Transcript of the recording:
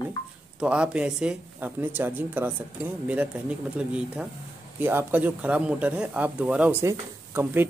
तो आप ऐसे अपने चार्जिंग करा सकते हैं। मेरा कहने का मतलब यही था कि आपका जो ख़राब मोटर है आप दोबारा उसे कंप्लीट।